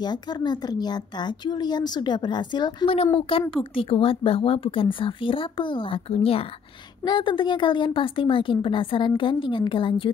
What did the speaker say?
Ya, karena ternyata Julian sudah berhasil menemukan bukti kuat bahwa bukan Safira pelakunya. Nah, tentunya kalian pasti makin penasaran kan dengan kelanjutan.